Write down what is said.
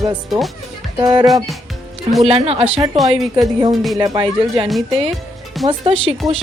असतो. तर मुलांना अशा टॉय विकत घेऊन दिल्या पाहिजे ज्यांनी ते मस्त शिकू.